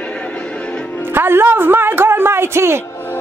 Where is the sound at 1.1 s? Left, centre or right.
Right.